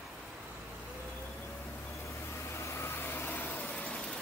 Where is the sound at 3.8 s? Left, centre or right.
Centre.